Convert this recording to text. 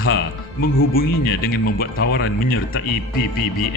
Menghubunginya dengan membuat tawaran menyertai PPBM.